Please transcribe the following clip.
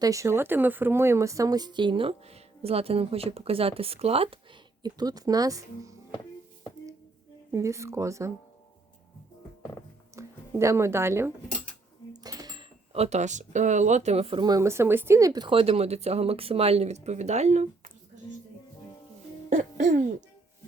Те, що лоти ми формуємо самостійно. Злата нам хоче показати склад, і тут в нас віскоза. Йдемо далі. Отож, лоти ми формуємо самостійно, підходимо до цього максимально відповідально.